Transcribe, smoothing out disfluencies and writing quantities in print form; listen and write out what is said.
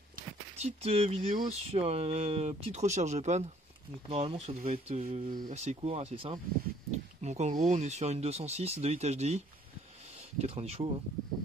Petite vidéo sur petite recherche de panne. Donc normalement ça devrait être assez court, assez simple. Donc en gros on est sur une 206 2 litres HDI, 90 chevaux. Hein.